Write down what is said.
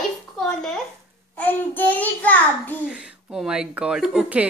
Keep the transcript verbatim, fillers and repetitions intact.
कौन है? अंजलि भाभी। Oh my God, okay.